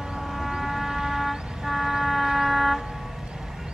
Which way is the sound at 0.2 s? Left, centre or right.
Centre.